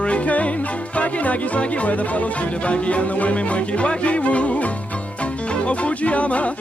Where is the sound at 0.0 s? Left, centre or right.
Left.